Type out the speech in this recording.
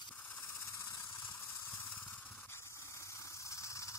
(no speech)